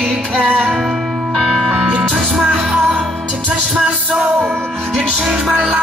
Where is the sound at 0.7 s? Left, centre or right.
Centre.